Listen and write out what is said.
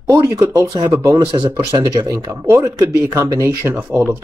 Or you could also have a bonus as a percentage of income, or it could be a combination of all of